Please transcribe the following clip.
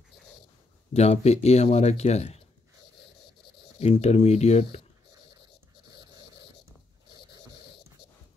जहाँ पे ए हमारा क्या है, इंटरमीडिएट।